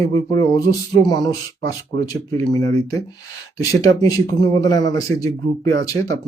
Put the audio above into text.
এই বই পড়ে অজস্র মানুষ পাশ করেছে প্রিলিমিনারিতে। তো সেটা আপনি শিক্ষক নিবন্ধন অ্যানালাইসিস যে গ্রুপে আছে, তা।